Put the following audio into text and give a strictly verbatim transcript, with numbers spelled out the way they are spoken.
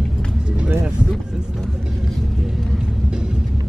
Welcher Flug ist das?